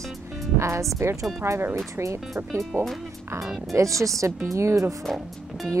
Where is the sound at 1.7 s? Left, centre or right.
Right.